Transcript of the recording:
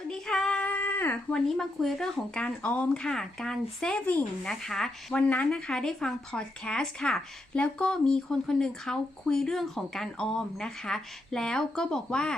วัสดีค่ะ วันนี้มาคุยเรื่องของการออมค่ะ การ saving นะคะ วันนั้นนะคะได้ฟังพอดแคสต์ค่ะ แล้วก็มีคนคนหนึ่งเขาคุยเรื่องของการออมนะคะ แล้วก็บอกว่า